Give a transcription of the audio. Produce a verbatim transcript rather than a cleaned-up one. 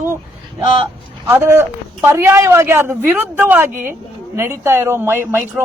ಆ, ಅದರ ಪರ್ಯಾಯವಾಗಿ, ಅದ್ರ ವಿರುದ್ಧವಾಗಿ ನಡೀತಾ ಇರೋ ಮೈ ಮೈಕ್ರೋ.